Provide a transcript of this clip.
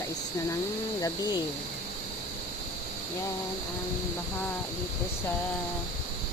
6 na ng gabi. Yan ang baha dito sa